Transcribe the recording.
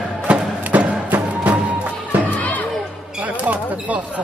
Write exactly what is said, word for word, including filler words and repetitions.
È forte, è forte.